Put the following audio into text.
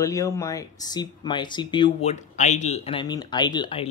Earlier, my CPU would idle, and I mean idle,